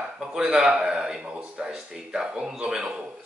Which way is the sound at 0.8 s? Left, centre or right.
Centre.